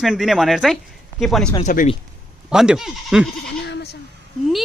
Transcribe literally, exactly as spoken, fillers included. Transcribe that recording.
दिने भनेर चाहिँ के पनिसमेन्ट छ बेबी भनिदेऊ।